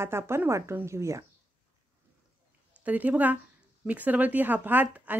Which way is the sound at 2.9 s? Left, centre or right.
Right.